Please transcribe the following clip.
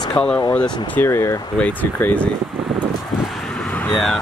Color or this interior, way too crazy. Yeah.